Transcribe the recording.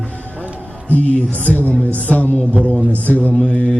І силами самооборони, силами.